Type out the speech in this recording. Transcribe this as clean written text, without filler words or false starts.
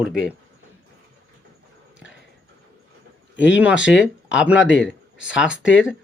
করবে। এই মাসে আপনাদের স্বাস্থ্যের